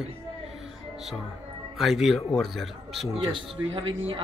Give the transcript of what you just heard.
So I will order soon. Yes. Do you have any